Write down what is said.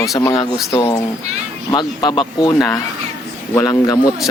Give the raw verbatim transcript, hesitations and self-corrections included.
Sa mga gustong magpabakuna, walang gamot sa